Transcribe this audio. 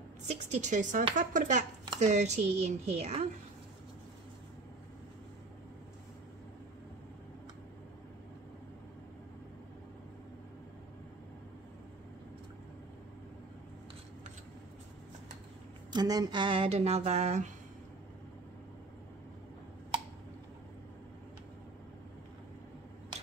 62, so if I put about 30 in here, and then add another